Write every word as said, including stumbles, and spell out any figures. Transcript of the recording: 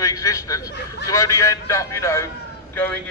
Existence to only end up, you know, going.